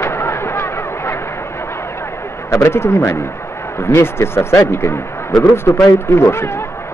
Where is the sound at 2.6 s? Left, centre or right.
Left.